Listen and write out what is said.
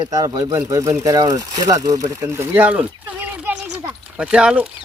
તારા ભાઈબંધ ભાઈબંધ કરાવવાનો કેટલા જોવે બેટા તને તો 20 આલું ને. 20 રૂપિયા નહીં જોતા. 50 આલું.